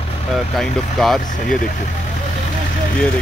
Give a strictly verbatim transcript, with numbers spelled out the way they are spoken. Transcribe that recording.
Kind of cars. ये देखिए, ये देखिए।